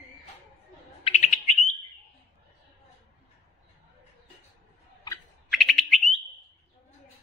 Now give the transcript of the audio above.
(no speech)